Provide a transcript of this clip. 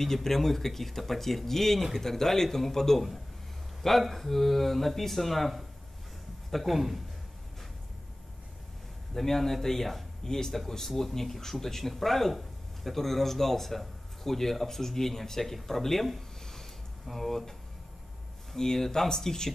Виде прямых каких-то потерь денег и так далее и тому подобное. Как написано в таком «Дамиана это я», есть такой свод неких шуточных правил, который рождался в ходе обсуждения всяких проблем. Вот. И там стих